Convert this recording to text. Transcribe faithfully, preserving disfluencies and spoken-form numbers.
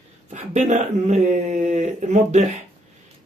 فحبينا نوضح.